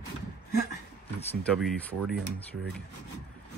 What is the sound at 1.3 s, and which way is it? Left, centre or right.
Speech, centre.